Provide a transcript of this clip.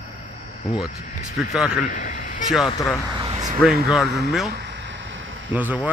Вот. Спектакль театра Spring Garden Mill называется.